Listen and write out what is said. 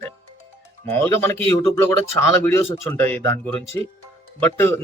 మామూలుగా మనకి యూట్యూబ్లో కూడా చాలా వీడియోస్ వచ్చి ఉంటాయి దాని గురించి. బట్